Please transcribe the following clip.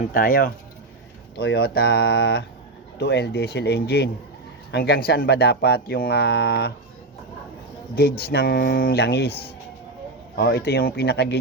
Tayo. Toyota 2L diesel engine. Hanggang saan ba dapat yung gauge ng langis? Oh, ito yung pinaka-gauge.